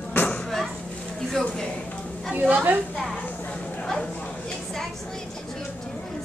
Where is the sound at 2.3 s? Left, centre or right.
Right.